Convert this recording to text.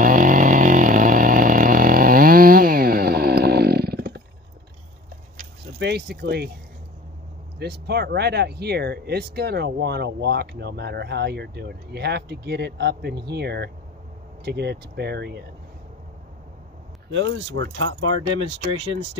So basically, this part right out here is gonna wanna walk no matter how you're doing it. You have to get it up in here to get it to bury in. Those were top bar demonstrations to